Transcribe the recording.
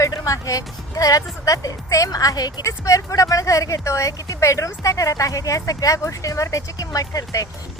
Bedroom आहे. घराचं सुद्धा सेम आहे. किती स्क्वेअर फूट आपण घर घेतोय, किती बेडरूम्स त्या घरात आहेत, या सगळ्या गोष्टींवर त्याची किंमत ठरते.